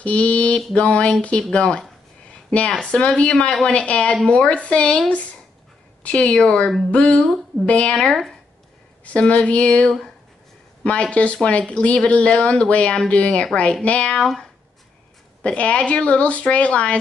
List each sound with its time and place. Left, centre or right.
0.0 s speech: left
7.9 s speech: centre
9.0 s speech: left
9.8 s speech: centre
10.8 s speech: left
14.2 s speech: centre